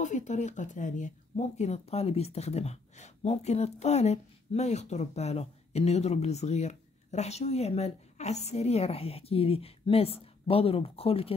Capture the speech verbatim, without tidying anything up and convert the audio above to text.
وفي طريقة تانية ممكن الطالب يستخدمها، ممكن الطالب ما يخطر بباله إنه يضرب الصغير، راح شو يعمل؟ على السريع راح يحكي لي miss بضرب كل.